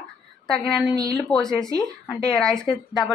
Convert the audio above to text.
తగినన్ని నీళ్లు పోసేసి, అంటే రైస్కి డబల్.